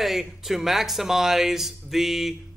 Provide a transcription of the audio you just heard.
To maximize the